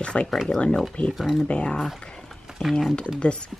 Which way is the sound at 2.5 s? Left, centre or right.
Centre.